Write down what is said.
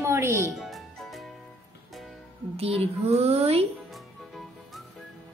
মরে। দীর্ঘই।